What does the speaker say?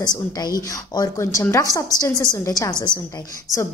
ఉంటాయి, ఆర్ కొంచెం rough substances ఉండే ఛాన్సెస్ ఉంటాయి. సో.